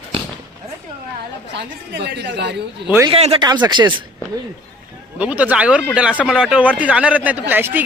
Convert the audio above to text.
होईल का यांचं काम सक्सेस? बघू, तो जागेवर फुटेल असं मला वाटतं. वरती जाणारच नाही तो, प्लॅस्टिक.